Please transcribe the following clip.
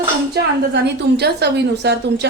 तुमच्या अंदाजाने, तुमच्या चवीनुसार, तुमच्या.